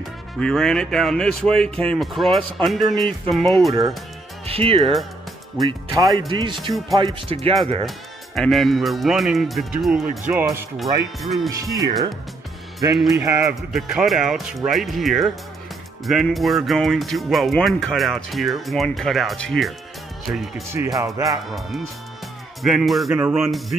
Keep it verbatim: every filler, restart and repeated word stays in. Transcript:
We ran it down this way, came across underneath the motor. Here, we tied these two pipes together, and then we're running the dual exhaust right through here. Then we have the cutouts right here. Then we're going to, well, one cutout's here, one cutout's here. So you can see how that runs. Then we're gonna run the